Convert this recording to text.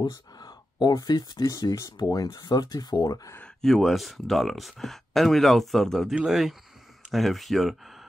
or 56.34 US dollars. And without further delay, I have here